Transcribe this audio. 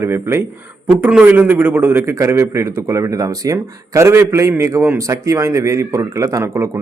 கருவேப்பிலை புற்றுநோயிலிருந்து விடுபடுவதற்கு கருவேப்பிலை எடுத்துக்கொள்ள வேண்டியது அவசியம். கருவேப்பிலை மிகவும் சக்தி வாய்ந்த வேதிப்பொருட்களை தனக்குள்ள கொண்டு.